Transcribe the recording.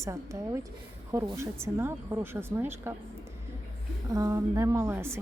Хороша ціна, хороша знижка, не малесенька.